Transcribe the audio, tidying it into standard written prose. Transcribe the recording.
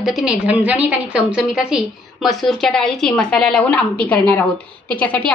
पद्धतीने झणझणीत आणि चमचमीत अशी मसूरच्या डाळीची मसाला लावून आमटी करणार आहोत. त्याच्यासाठी.